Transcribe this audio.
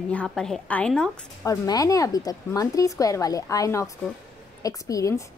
यहाँ पर है आइनॉक्स और मैंने अभी तक मंत्री स्क्वायर वाले आइनॉक्स को एक्सपीरियंस